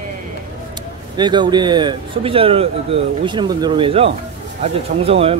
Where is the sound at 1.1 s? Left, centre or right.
Centre.